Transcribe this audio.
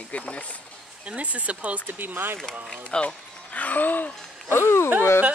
Goodness. And this is supposed to be my vlog. Oh. Oh.